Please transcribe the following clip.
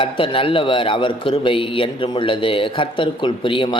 கர்த்தர் நல்லவர், அவர் கிருபை என்றும் உள்ளது. கர்த்தருக்குள் பிரியமா.